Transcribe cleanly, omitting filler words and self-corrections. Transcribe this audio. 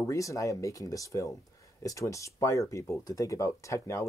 The reason I am making this film is to inspire people to think about technology.